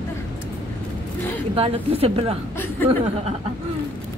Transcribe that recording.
Ibalot mo sa bra.